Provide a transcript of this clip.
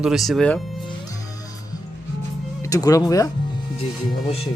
হয়েছে ভাইয়া। একটু ঘোরাবো ভাইয়া? জি জি অবশ্যই।